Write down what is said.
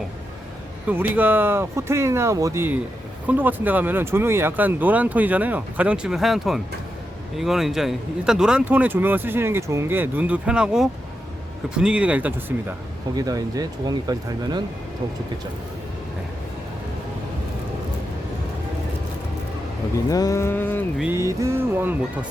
그 우리가 호텔이나 뭐 어디 콘도 같은 데 가면은 조명이 약간 노란 톤이잖아요. 가정집은 하얀 톤. 이거는 이제 일단 노란 톤의 조명을 쓰시는 게 좋은 게 눈도 편하고 그 분위기가 일단 좋습니다. 거기다 이제 조광기까지 달면은 더욱 좋겠죠. 네. 여기는 위드 원 모터스.